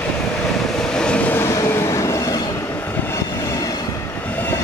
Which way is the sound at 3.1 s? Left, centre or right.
Left.